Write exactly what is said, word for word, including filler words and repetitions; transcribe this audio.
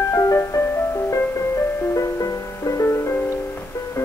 (no speech)